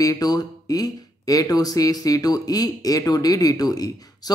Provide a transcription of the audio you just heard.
B to E, A to C, C to E, A to D, D to E. So